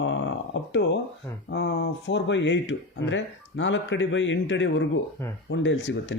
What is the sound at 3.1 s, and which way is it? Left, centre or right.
Speech, left.